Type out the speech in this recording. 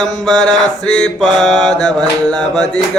Digambara Sripada Vallabha.